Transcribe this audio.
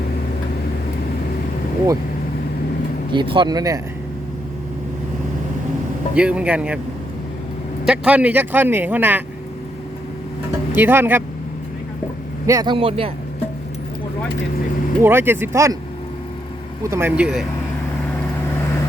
โอ้ย กี่ท่อนวะเนี่ย เยอะเหมือนกันครับ จักท่อนนี่จักท่อนนี่หัวหน้ากี่ท่อนครับ เนี่ยทั้งหมดเนี่ย ทั้งหมด170 โอ้170ท่อนอู้ทำไมมันเยอะเลย